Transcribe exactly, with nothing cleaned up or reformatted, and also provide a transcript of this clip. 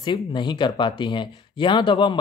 नहीं कर पाती हैं। यहाँ दवा।